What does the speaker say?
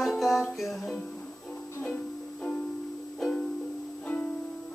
That girl.